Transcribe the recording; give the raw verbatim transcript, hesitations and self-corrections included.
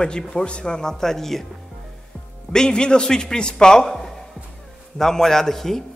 De porcelanataria. Bem-vindo à suíte principal. Dá uma olhada aqui.